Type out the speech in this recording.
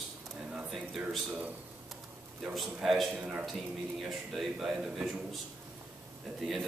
And I think there was some passion in our team meeting yesterday by individuals. At the end